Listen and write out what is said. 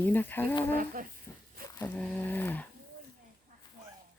นี้นะคะ ค่ะ